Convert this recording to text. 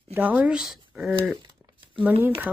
Dollars or money in pounds.